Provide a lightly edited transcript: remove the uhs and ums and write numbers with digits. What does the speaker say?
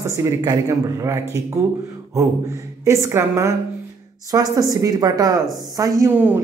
शिविर कार्यक्रम राखेको हो। यस क्रममा स्वास्थ्य शिविरबाट सयौं।